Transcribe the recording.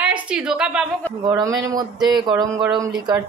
এসছি, দোকা পাবো। গরমের মধ্যে গরম গরম লিকার।